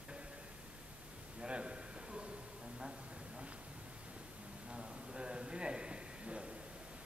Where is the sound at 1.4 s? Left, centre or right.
Right.